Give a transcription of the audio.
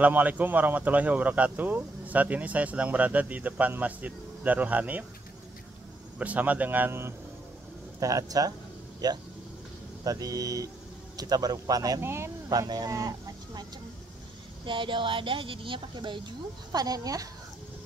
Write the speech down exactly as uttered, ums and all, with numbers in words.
Assalamualaikum warahmatullahi wabarakatuh. Saat ini saya sedang berada di depan Masjid Darul Hanif bersama dengan Teh Aca ya. Tadi kita baru panen, panen, panen macem-macem. Gak ada wadah, jadinya pakai baju panennya.